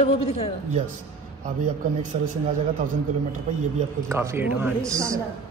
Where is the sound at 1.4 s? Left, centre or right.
Right.